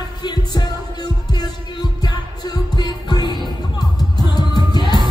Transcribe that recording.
I can tell you this, you got to be free. Come on.